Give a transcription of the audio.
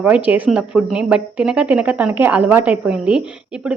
Avoid చేసింది ఆ ఫుడ్ని. బట్ తినక తినక తనకే అలవాటైపోయింది. ఇప్పుడు.